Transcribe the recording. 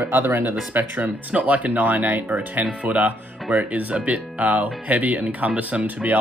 Other end of the spectrum, it's not like a 9.8 or a 10 footer where it is a bit heavy and cumbersome to be